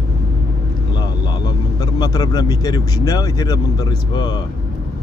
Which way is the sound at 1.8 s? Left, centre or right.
Centre.